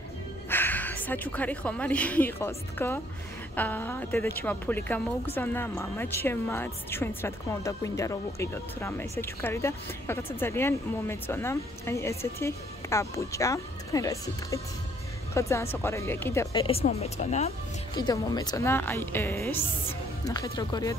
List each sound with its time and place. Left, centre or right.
0.5 s a woman's voice: centre
16.6 s speech: left
17.9 s a woman's voice: centre